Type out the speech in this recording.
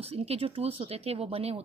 इनके जो टूल्स होते थे वो बने होते।